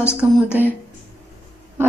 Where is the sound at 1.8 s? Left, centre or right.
Centre.